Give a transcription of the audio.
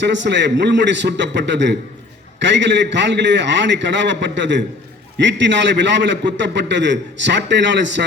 சிரசிலே முள்முடி சூட்டப்பட்டது. கைகளிலே கால்களிலே ஆணி கடாவப்பட்டது. ஈட்டினாலே விழாவில குத்தப்பட்டது. சாட்டையினாலே.